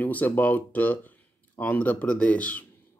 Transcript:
News about Andhra Pradesh.